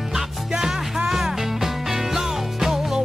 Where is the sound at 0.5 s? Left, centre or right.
Centre.